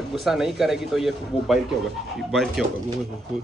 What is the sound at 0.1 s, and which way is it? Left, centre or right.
Speech, centre.